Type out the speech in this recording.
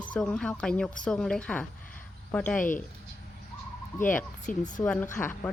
ส่งเฮาก็ยกส่งเลยค่ะ บ่ได้แยกชิ้นส่วนค่ะบ่